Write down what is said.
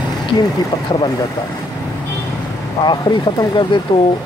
कीमती पत्थर बन जाता है। आखिरी ख़त्म कर दे तो।